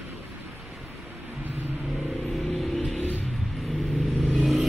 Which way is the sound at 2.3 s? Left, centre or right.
Centre.